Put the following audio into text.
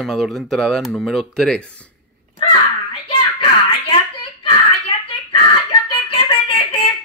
Llamador de entrada número 3. ¡Ay, ya cállate, cállate, cállate, que me